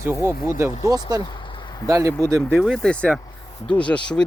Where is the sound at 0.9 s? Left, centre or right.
Right.